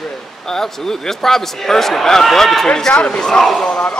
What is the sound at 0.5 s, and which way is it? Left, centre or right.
Speech, centre.